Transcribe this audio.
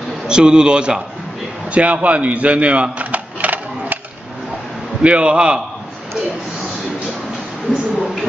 速度多少？现在换女生对吗？6号。